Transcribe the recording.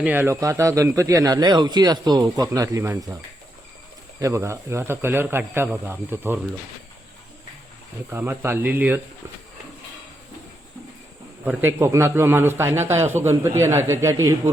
आणि लोक आता गणपती येणार, लय हौशी असतो कोकणातली माणसं. हे बघा, हे आता कलर काढता बघा आमचं थोरलो. हे कामात चाललेली आहेत. प्रत्येक कोकणातलो माणूस काय ना काय असो गणपती येणार, त्याच्यासाठी ही.